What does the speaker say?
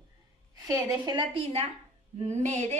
G de gelatina, M de